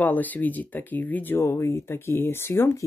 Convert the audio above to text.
Видеть такие видео и такие съемки.